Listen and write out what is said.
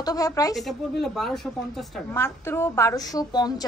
কত ভাইয়া প্রাইস? এটা পড়বে 1250 টাকা। মাত্র 1250।